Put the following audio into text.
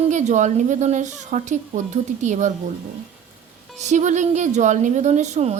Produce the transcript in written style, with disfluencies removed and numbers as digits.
জল নিবেদনের সঠিক পদ্ধতিটি এবার বলবো। শিবলিঙ্গে জল নিবেদনের সময়।